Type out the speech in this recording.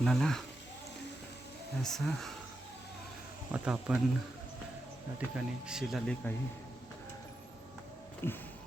मला असं आता आपण या ठिकाणी एक शिलालेख आहे.